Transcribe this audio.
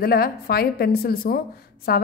இதில் 5 பென்சில்ஸும் 7.